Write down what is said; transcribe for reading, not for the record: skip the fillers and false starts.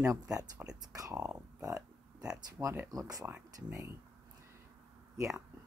Know if that's what it's called, but that's what it looks like to me. Yeah.